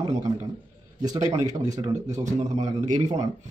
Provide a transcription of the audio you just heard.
നോക്കാൻ വേണ്ടിയിട്ടാണ്. ജസ്റ്റ് ടൈപ്പാണ് ഇഷ്ടം. ജസ്റ്റ് ഉണ്ട്. സോക്സ് എന്ന് പറഞ്ഞ സംഭവം ഗെയിമിംഗ് ഫോണാണ്.